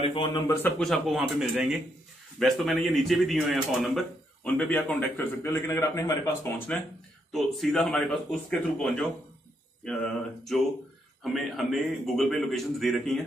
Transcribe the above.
Phone number सब कुछ आपको वहां पे मिल जाएंगे। वैसे तो मैंने ये नीचे भी दिए हुए हैं फोन नंबर, उन पे भी आप कॉन्टेक्ट कर सकते हो, लेकिन अगर आपने हमारे पास पहुंचना है तो सीधा हमारे पास उसके थ्रू पहुंच जाओ जो हमने गूगल पे लोकेशंस दे रखी हैं।